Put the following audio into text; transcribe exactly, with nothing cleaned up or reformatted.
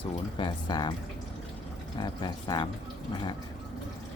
ศูนย์ แปด สาม ห้า แปด สาม นะฮะ